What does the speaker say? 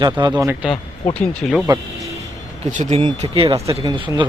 যাতায়াত অনেকটা কঠিন ছিল, বাট কিছুদিন থেকে রাস্তাটি কিন্তু সুন্দর।